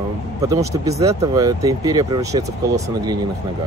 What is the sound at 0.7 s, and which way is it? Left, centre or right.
Speech, centre.